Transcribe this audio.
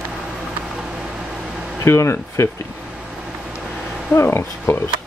250. Oh, it's close.